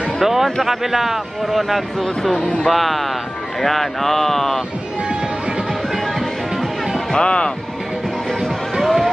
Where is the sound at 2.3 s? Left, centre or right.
Left.